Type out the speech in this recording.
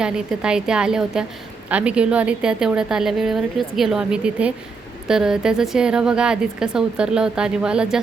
आणि ते ताई त्या आल्या होत्या. आम्ही गेलो आणि त्या तेवढ्यात आल्या, वेळेवरच गेलो आम्ही तिथे. तर त्याचा चेहरा बघा आधीच कसा उतरला होता आणि मला जास्त.